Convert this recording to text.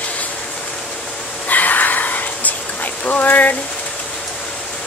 Take my board.